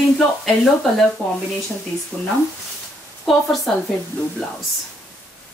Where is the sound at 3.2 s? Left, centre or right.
Centre.